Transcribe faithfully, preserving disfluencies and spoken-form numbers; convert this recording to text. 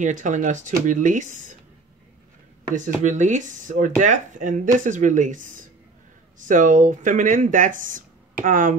Here telling us to release. This is release or death, and this is release. So feminine, that's um,